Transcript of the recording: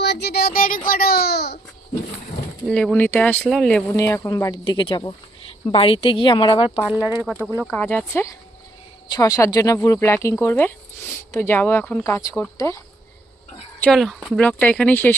তাড়াতাড়ি করো। লেবু নিতে আসলাম, লেবু নিয়ে এখন বাড়ির দিকে যাব। বাড়িতে গিয়ে আমার আবার পার্লারের কতগুলো কাজ আছে, 6-7 জনা ভুরু প্লাকিং করবে, তো যাবো এখন কাজ করতে। চলো ব্লগটা এখানেই শেষ।